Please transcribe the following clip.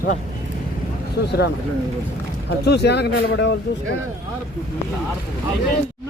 చూసిరా, చూసి వెనక నిలబడే వాళ్ళు చూసుకో.